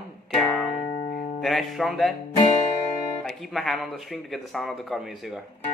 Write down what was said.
Down. Then I strum that. I keep my hand on the string to get the sound of the chord music.